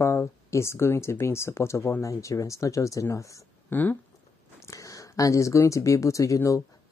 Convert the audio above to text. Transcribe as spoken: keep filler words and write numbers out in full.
Is going to be in support of all Nigerians, not just the North. Hmm? And is going to be able to, you know,